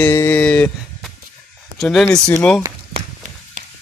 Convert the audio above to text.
Twendeni swimo.